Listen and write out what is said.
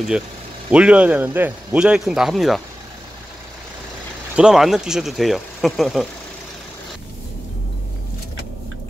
이제 올려야 되는데 모자이크는 다 합니다. 부담 안 느끼셔도 돼요.